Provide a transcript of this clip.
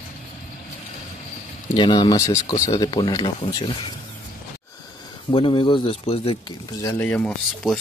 Ya nada más es cosa de ponerla a funcionar. Bueno amigos, después de que ya le hayamos puesto